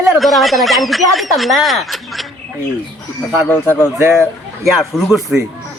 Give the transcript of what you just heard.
ধরা হয়তো নাকি আমি কি টিহা দিতাম না? এই ছাগল ছাগল যে ইয়া শুরু করছে।